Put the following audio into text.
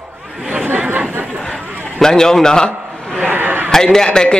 ណាញោមណា។ ហើយអ្នកដែលគេ